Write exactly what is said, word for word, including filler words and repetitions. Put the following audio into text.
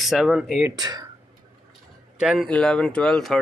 Seven, eight, ten, eleven, twelve, thirteen.